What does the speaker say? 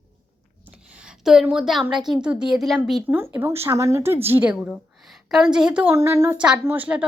তো এর মধ্যে আমরা কিন্তু দিয়ে দিলাম বিট নুন এবং সামান্য একটু জিরে গুঁড়ো, কারণ যেহেতু অন্যান্য চাট মশলাটা।